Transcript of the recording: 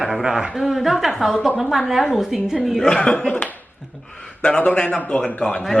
ครับคุณอา เออนอกจากเสาตกน้ำมันแล้วหนูสิงชะนีด้วยเหรอ แต่เราต้องแนะนำตัวกันก่อนใช่ไหม